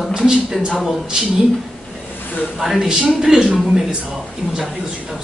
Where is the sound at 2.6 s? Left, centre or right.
Centre.